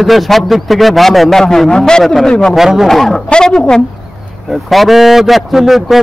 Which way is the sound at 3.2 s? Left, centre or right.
Centre.